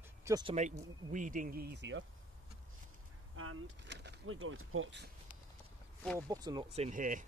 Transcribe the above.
just to make weeding easier. And we're going to put 4 butternuts in here.